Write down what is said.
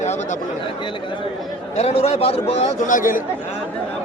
தப்பு இல்லை. 200 ரூபாய் பார்த்துட்டு போகாத சொன்னா கேளு.